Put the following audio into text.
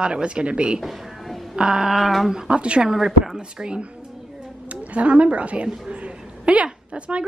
Thought it was going to be. I'll have to try and remember to put it on the screen because I don't remember offhand. But yeah, that's my